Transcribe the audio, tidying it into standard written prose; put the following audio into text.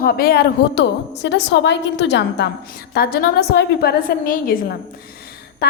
হবে আর হতো সেটা সবাই কিন্তু জানতাম, তার জন্য আমরা সবাই প্রিপারেশান নিয়েই গেছিলাম।